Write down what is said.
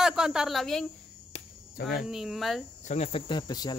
Contarla bien. Animal. Son efectos especiales.